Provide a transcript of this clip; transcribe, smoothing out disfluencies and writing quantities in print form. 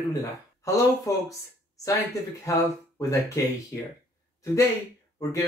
Hello folks, Scientific Health with a K here. Today we're going